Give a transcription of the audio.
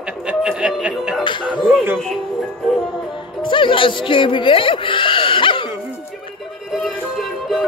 Sounds like Scooby-Doo.